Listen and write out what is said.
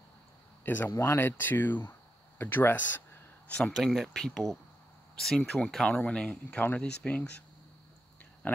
Is I wanted to address something that people seem to encounter when they encounter these beings. And